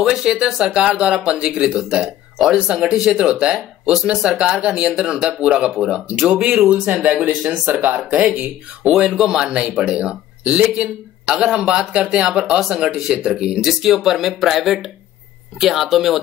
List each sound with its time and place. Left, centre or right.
0.0 s speech: centre
8.8 s speech: centre